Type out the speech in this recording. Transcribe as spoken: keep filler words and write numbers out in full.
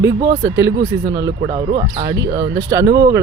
Big boss Telugu ಸೀಸನಲ್ಲೂ ಕೂಡ ಅವರು ಆಡಿ ಆ, ಒಂದಷ್ಟು ಅನುಭವಗಳನ್ನು.